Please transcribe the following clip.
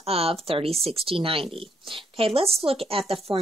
of 30, 60, 90. Okay, let's look at the